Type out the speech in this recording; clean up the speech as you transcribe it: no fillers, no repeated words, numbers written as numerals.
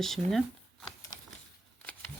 Şimdi.